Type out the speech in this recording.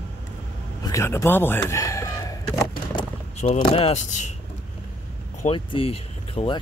I've gotten a bobblehead. So I've amassed quite the collection.